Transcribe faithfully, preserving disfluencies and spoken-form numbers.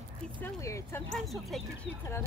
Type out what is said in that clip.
He's so weird. Sometimes he'll take your treats and other